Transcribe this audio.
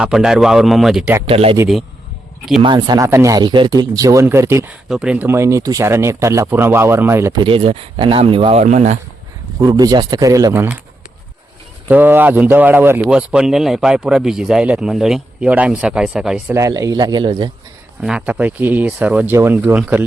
आपण डायरेक्ट वावर मध्ये ट्रॅक्टरला दिदी की माणसानं आता न्याहारी करतील, जेवण करतील, तोपर्यंत मैनी तुषाराने एकटाला पूर्ण वावर माहिला फिरेज. कारण आमनी वावर म्हणा कुरडू जास्त करेल म्हणा. तर अजून दवाडावरली वस पडलेलं नाही, पाय पुरा बिजी जायलात मंडळी. एवढा आम्ही सकाळी सकाळी सलायला इला गेलो जे आणि आतापैकी सर्व जेवण बिवण करले.